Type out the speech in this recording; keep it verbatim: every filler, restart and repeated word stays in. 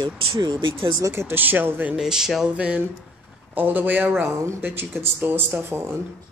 Too, because look at the shelving. There's shelving all the way around that you could store stuff on.